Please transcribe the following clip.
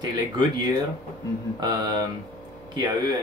Les Goodyear, qui a eu.